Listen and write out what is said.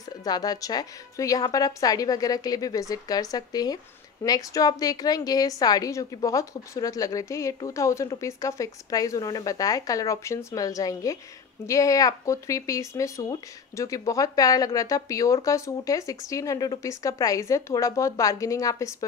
ज़्यादा अच्छा है। तो यहाँ पर आप साड़ी वगैरह के लिए भी विजिट कर सकते हैं। नेक्स्ट जो आप देख रहे हैं ये है साड़ी, जो कि बहुत खूबसूरत लग रही थी। ये 2000 रुपीज़ का फिक्स प्राइस उन्होंने बताया, कलर ऑप्शंस मिल जाएंगे। ये है आपको 3 पीस में सूट, जो कि बहुत प्यारा लग रहा था। प्योर का सूट है, 1600 रुपीज़ का प्राइस है। थोड़ा बहुत बार्गेनिंग आप इस पर।